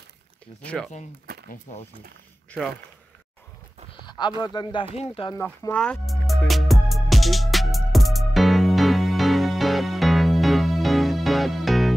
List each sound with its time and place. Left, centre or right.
1.5 s speech: left
4.0 s a sound: centre
4.4 s speech: centre
5.4 s music: centre